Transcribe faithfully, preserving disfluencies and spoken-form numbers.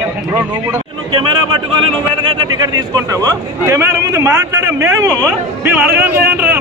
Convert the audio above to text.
నువ్వు కెమెరా పట్టుకొని నువ్వు ఎలాగైతే టికెట్ తీసుకుంటావు, కెమెరా ముందు మాట్లాడే మేము మేము అడగడం.